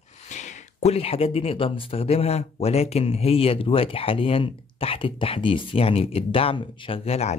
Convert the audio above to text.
كل الحاجات دي نقدر نستخدمها، ولكن هي دلوقتي حاليا تحت التحديث، يعني الدعم شغال عليه.